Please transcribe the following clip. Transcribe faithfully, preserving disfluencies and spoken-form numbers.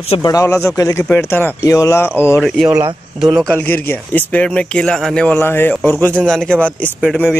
सबसे बड़ा वाला जो केले के पेड़ था ना, ये वाला और ये वाला दोनों कल गिर गया। इस पेड़ में केला आने वाला है और कुछ दिन जाने के बाद इस पेड़ में भी।